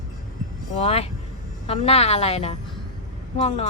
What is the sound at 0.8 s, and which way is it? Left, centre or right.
A woman's voice, centre.